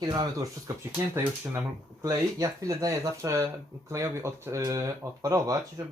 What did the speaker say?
Kiedy mamy tu już wszystko psiknięte, już się nam klei. Ja chwilę daję zawsze klejowi odparować, żeby